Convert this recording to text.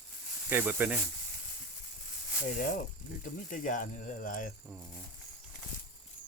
ใกล้เบิดไปแน่ ใช่แล้วมันก็มีแต่ยานี่หลาย อ๋อ